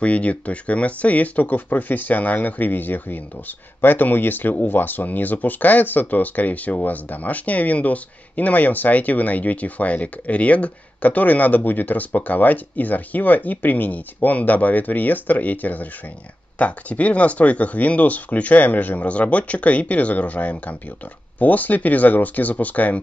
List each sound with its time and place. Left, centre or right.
0.0 s speech: left